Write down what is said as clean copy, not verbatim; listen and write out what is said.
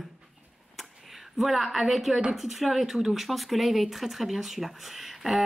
Voilà, avec des petites fleurs et tout. Donc je pense que là, il va être très très bien celui-là.